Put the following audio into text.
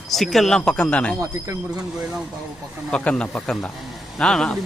சிக்கல்லாம் பக்கம் தானே? ஆமாம், சிக்கல் முருகன் கோயிலாம் பக்கம். பக்கம்தான், பக்கம்தான். நான்.